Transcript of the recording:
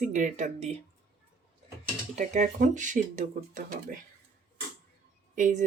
Greater দিয়ে। এটাকে এখন সিদ্ধ করতে হবে। এই যে।